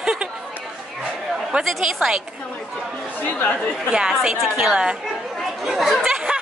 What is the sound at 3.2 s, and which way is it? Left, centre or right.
Speech, left.